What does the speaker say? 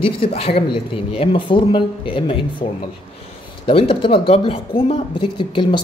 دي بتبقى حاجة من الاتنين، يا اما formal يا اما informal. لو انت بتبعت جواب لحكومة بتكتب كلمة.